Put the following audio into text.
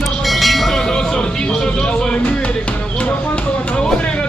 300 200 300 200۔ ودرېږه۔